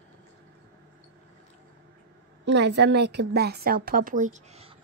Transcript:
No, if I make a mess, I'll probably.